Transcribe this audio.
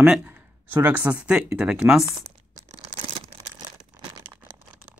め、省略させていただきます。